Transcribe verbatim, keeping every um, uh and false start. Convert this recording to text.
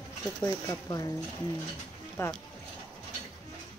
Super kapal. Mm. Pak.